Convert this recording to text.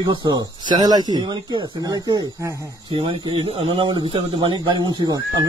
করছো? Channel IT. মানে কে? Channel IT? হ্যাঁ হ্যাঁ। সেই মানে কি? ওনার নাম হলো বিচারপতি মানিক, বাড়ি মুন্সিগঞ্জ।